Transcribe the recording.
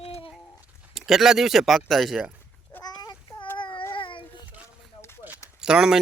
કેટલા દિવસે પાકતા છે? 3 મહિના.